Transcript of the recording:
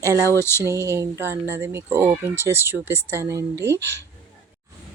ఎలా వచ్చినాయి ఏంటో అన్నది మీకు ఓపెన్ చేసి చూపిస్తానండి.